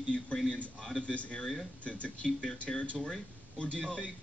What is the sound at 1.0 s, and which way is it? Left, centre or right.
A man's voice, left.